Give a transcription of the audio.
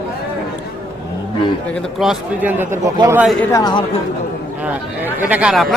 এটা কিন্তু cross Friesian জাতের বকনা। বড় ভাই, এটা না আমার খুব। হ্যাঁ, এটা কার আপনার?